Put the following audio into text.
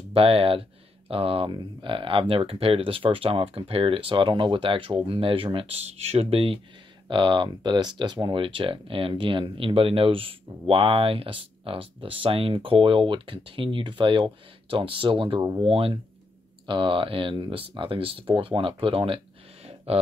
Bad. I've never compared it. This first time I've compared it, so I don't know what the actual measurements should be. But that's one way to check. And again, anybody knows why the same coil would continue to fail? It's on cylinder 1, and this, I think this is the fourth one I put on it.